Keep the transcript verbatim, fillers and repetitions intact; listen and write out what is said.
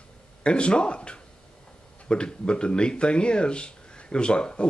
And it's not. But the, but the neat thing is, it was like, oh,